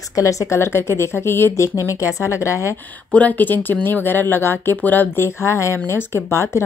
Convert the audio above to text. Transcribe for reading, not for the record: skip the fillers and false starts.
Colour से colour करके देखा कि ये देखने में कैसा लग रहा है। पूरा किचन चिमनी वगैरह लगा के पूरा देखा है हमने। उसके बाद फिर।